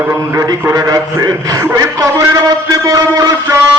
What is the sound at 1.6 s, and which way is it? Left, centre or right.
Mantra, right.